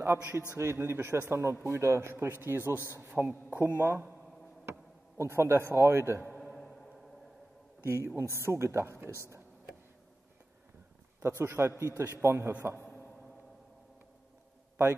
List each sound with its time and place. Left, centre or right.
0.0 s a man's voice: right
4.6 s a man's voice: right
7.8 s a man's voice: right
11.1 s a man's voice: right